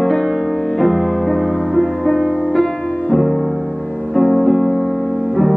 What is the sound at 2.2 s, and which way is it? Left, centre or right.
Music, right.